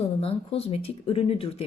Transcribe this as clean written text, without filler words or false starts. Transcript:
Kullanılan kozmetik ürünüdür.